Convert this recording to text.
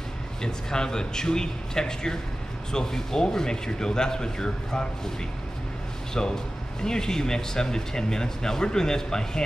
It's kind of a chewy texture. So if you overmix your dough, that's what your product will be. So, and usually you mix 7 to 10 minutes. Now we're doing this by hand.